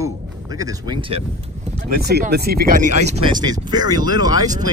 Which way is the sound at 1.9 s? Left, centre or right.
Right.